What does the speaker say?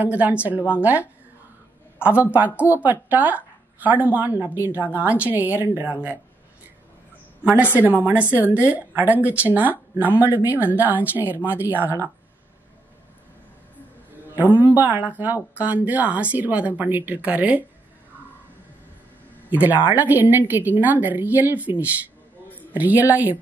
குரங்குதான் சொல்லுவாங்க. அவன் பக்குவப்பட்டா ஹனுமான் அப்படின்றாங்க, ஆஞ்சநேயர்ன்றாங்க. நம்ம மனசு வந்து அடங்குச்சுன்னா நம்மளுமே வந்து ஆஞ்சநேயர் மாதிரி ஆகலாம். ரொம்ப அழகா உட்கார்ந்து ஆசீர்வாதம் பண்ணிட்டு இருக்காரு. இதுல அழகு என்னன்னு கேட்டிங்கன்னா அந்த ரியல் ஃபினிஷ், ரியலா.